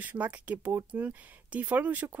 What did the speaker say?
Geschmack geboten. Die Vollmilchschokolade.